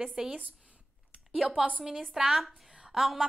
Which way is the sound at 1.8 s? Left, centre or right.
Centre.